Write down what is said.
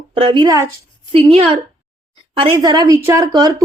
Raviraj senior, अरे जरा विचार कर.